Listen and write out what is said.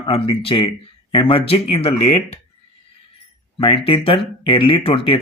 అందించే. Emerging in the late 19th and early 20th.